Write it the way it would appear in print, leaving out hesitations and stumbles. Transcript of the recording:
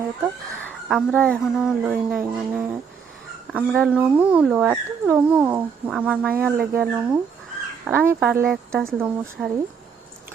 তো আমরা এখনও লই নাই, মানে আমরা লমু, লোয়ার তো লমু, আমার মাইয়ার লেগে লমু, আর আমি পারলে একটা লমু শাড়ি।